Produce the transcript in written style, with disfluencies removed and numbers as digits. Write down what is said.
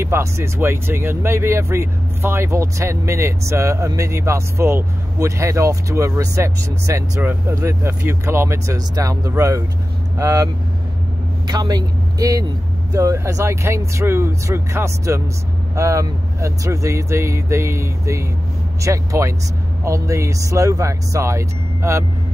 Buses waiting, and maybe every 5 or 10 minutes a minibus full would head off to a reception centre a few kilometres down the road. Coming in, though, as I came through customs and through the checkpoints on the Slovak side,